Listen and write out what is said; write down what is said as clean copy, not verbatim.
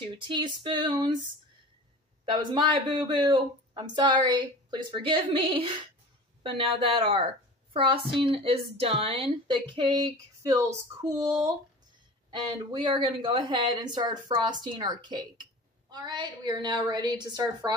2 teaspoons. That was my boo-boo. I'm sorry. Please forgive me. But now that our frosting is done, the cake feels cool, and we are going to go ahead and start frosting our cake. All right, we are now ready to start frosting.